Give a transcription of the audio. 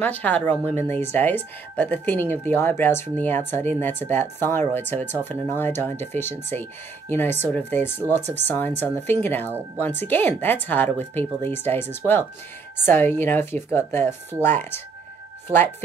Much harder on women these days, but the thinning of the eyebrows from the outside in, that's about thyroid, so it's often an iodine deficiency. You know, sort of there's lots of signs on the fingernail. Once again, that's harder with people these days as well. So, you know, if you've got the flat